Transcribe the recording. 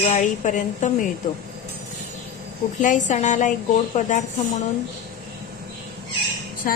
दिवाळीपर्यंत मिळतो. कुठल्याही सणाला एक गोड पदार्थ म्हणून छान.